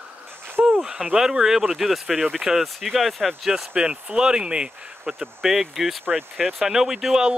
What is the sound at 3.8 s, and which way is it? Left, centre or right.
Speech, centre.